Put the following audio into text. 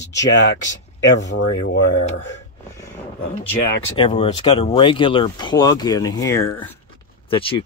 Jacks everywhere. Jacks everywhere. It's got a regular plug in here that you